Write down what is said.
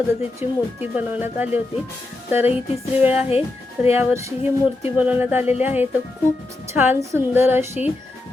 पद्धतीची मूर्ती बनवण्यात आली होती. तर ही तिसरी वेळ आहे. तर यावर्षी ही मूर्ती बनवण्यात आलेली आहे. तर खूप छान सुंदर अशी.